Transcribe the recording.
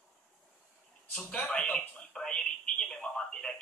Sukan prioritinya memang masih lagi.